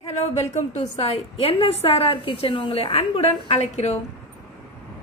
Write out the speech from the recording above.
Hello, welcome to Sai NSRR kitchen. உங்களை அன்புடன் அழைக்கிறோம்.